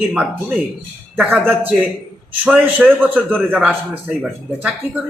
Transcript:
মাধ্যমে দেখা যাচ্ছে শয়ে শয়ে বছর ধরে যারা আসামের স্থায়ী বাসিন্দা চাকরি করে।